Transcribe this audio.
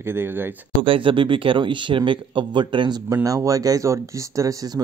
देगा गाइज। तो गाइज अभी भी कह रहा हूँ इस शेयर में एक अपवर्ड ट्रेंड बना हुआ है गाइज, और जिस तरह से इसमें।